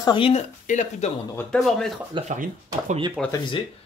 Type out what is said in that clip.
Farine et la poudre d'amande. On va d'abord mettre la farine en premier pour la tamiser.